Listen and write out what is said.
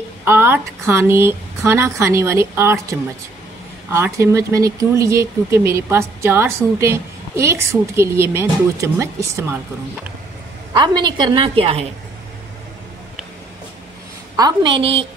8 खाना खाने वाले 8 चम्मच। 8 चम्मच मैंने क्यों लिए? क्योंकि मेरे पास 4 सूट हैं, एक सूट के लिए मैं 2 चम्मच इस्तेमाल करूँगी। अब मैंने करना क्या है, अब मैंने